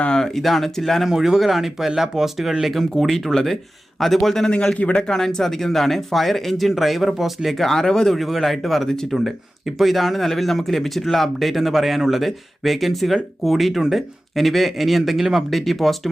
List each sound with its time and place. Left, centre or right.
0.1 s speech: centre
1.0 s speech: centre
4.4 s a man's voice: left
4.8 s speech: left
5.0 s speech: centre
9.6 s speech: centre